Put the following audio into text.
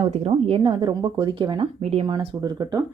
ஊற்றிக்கிறோம். எண்ணெய் வந்து ரொம்ப கொதிக்க வேணாம், மீடியமான சூடு இருக்கட்டும்.